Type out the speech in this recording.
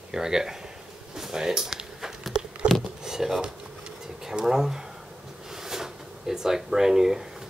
Here I go. Wait. Set up the camera. It's like brand new.